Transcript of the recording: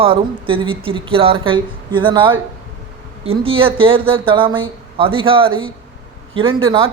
தெரிவித்திருக்கிறார்கள். இதனால் இந்திய தேர்தல் தலைமை அதிகாரி 2 நாட்கள்.